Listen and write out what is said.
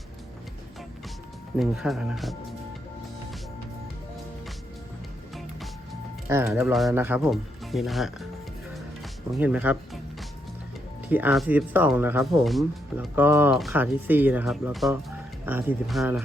หนึ่งขานะครับ เรียบร้อยแล้วนะครับผมนี่นะฮะ มองเห็นไหมครับ ที่ R42 นะครับผมแล้วก็ขาที่ 4 นะครับ แล้วก็ R45 นะ